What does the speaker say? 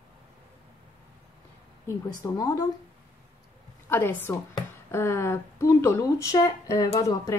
In questo modo. Adesso punto luce, vado a prendere.